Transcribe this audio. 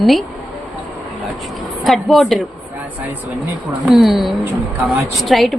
Cut border. Saris అన్నీ కూడా చూడండి, కరాచీ. స్ట్రైట్.